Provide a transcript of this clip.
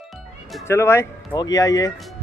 तो चलो भाई हो गया ये।